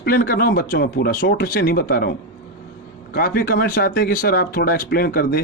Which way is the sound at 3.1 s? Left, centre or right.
Left.